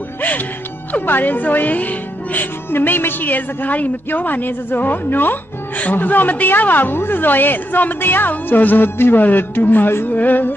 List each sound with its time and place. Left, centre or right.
0.9 s a woman's voice: left
2.7 s a woman's voice: left
9.2 s a woman's voice: left